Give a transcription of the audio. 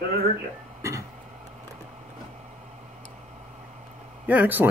Gonna hurt you. Yeah, excellent.